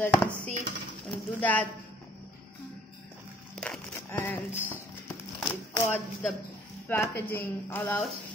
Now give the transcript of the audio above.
You can see, and do that, and we've got the packaging all out.